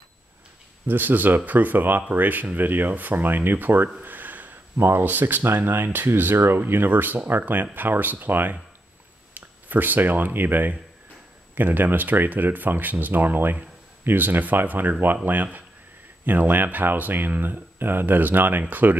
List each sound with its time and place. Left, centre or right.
0.8 s speech: right
4.0 s a sound: right
4.7 s speech: right
5.0 s speech: right
6.6 s speech: right